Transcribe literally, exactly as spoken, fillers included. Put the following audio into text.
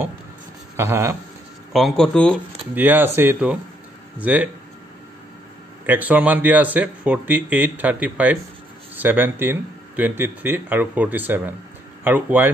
আহা অংকটো দিয়া আছে এইটো যে এক্সৰ মান দিয়া আছে forty eight thirty five seventeen twenty three আৰু ফৰ্টি ছেভেন আৰু ৱাইৰ।